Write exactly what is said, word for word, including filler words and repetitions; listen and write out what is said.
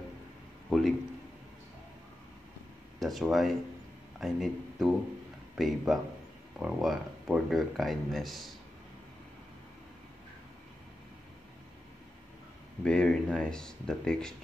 Colleague. That's why I need to pay back for what, for their kindness. Very nice the texture.